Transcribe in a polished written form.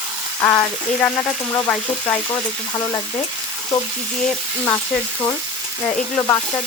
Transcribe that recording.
আর এই রান্নাটা তোমরাও বাড়িতে ট্রাই করো, দেখতে ভালো লাগবে। সবজি দিয়ে মাছের ঝোল, এগুলো বাচ্চা।